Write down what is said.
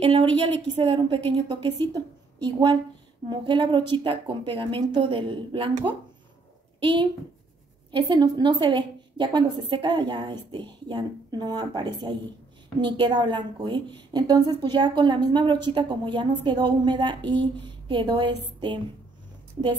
En la orilla le quise dar un pequeño toquecito. Igual, mojé la brochita con pegamento del blanco y ese no se ve. Ya cuando se seca ya no aparece ahí, ni queda blanco, ¿eh? Entonces pues ya con la misma brochita, como ya nos quedó húmeda y quedó de